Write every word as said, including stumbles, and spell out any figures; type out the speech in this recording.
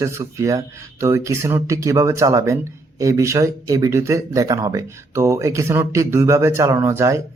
সুফিয়া। তো এই কিচেন হুডটি কীভাবে চালাবেন এই বিষয় এই ভিডিওতে দেখানো হবে। তো এই কিচেন হুডটি দুইভাবে চালানো যায়।